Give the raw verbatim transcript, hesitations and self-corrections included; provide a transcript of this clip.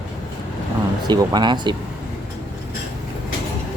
สี่บวกพันห้าสิบ